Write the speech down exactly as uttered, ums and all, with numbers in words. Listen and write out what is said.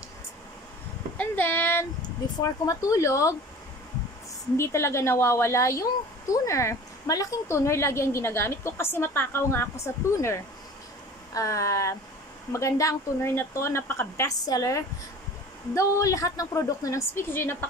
And then, before ko matulog, hindi talaga nawawala yung toner. Malaking toner lagi ang ginagamit ko kasi matakaw nga ako sa toner. Uh, maganda ang toner na to, napaka bestseller. Though lahat ng produkto ng Speak G napaka